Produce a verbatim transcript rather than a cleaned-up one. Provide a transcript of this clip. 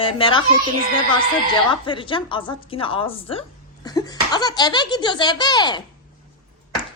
Merak ettiğiniz ne varsa cevap vereceğim. Azat yine azdı. Azat, eve gidiyoruz, eve.